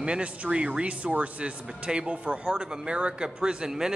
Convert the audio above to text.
Ministry Resources table for Heart of America Prison Ministry.